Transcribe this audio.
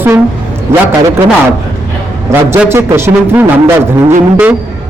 असून या कार्यक्रमात राज्याचे कृषीमंत्री नामदार धनंजय मुंडे.